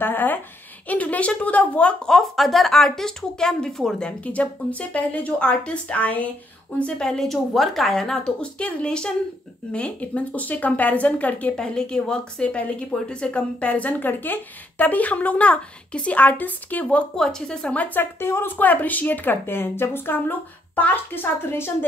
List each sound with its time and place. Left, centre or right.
0.0 s speech: left
0.8 s speech: left
2.0 s speech: centre
4.2 s speech: left
7.0 s speech: centre; by 11.5 s left
11.5 s speech: centre; by 16.8 s left
16.8 s speech: centre
17.7 s speech: left
18.2 s speech: left
18.6 s speech: left